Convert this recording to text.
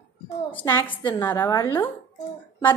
Snacks తిన్నారా వాళ్ళు? మరి?